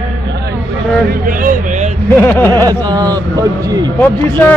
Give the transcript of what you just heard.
There you go, man. Yes, PUBG. PUBG, sir.